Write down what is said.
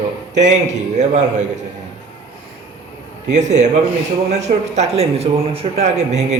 Thank you, এবার হয়ে গেছে। হ্যাঁ, ঠিক আছে। এভাবে মিশ্র ভগ্নাংশ থাকলে মিশ্র ভগ্নাংশটা আগে ভেঙে।